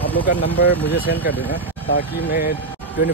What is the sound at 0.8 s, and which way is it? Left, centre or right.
Speech, left.